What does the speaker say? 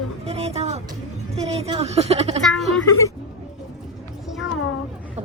트레저, 트레저. 짱. 귀여워.